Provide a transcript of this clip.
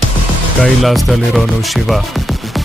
ಕೈಲಾಸದಲ್ಲಿರೋನು Shiva.